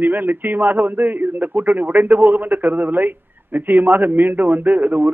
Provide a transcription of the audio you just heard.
இனிமேல் நிச்சயமாக வந்து இந்த கூட்டணி உடைந்து போகும் என்று கருதவில்லை. நிச்சயமாக மீண்டும் வந்து இது.